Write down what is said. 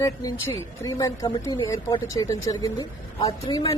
నుంచి 3 మ్యాన్ కమిటీని ఏర్పాటు చేయడం జరిగింది. ఆ 3 మ్యాన్